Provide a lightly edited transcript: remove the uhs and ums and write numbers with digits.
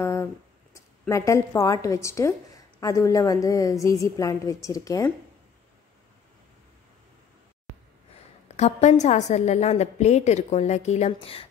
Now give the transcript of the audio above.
Metal பாட் வச்சுட்டு அது உள்ளே வந்து ஜீசி பிளான்ட் வச்சுருக்கேன். கப்பன் சாசர்லலாம் அந்த பிளேட் இருக்கும்ல கீழே,